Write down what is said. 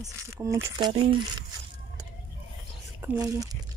Así con mucho cariño. Así como yo.